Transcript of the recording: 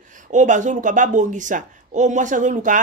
Oyo bazoluka babongisa, oyo mwasi azoluka.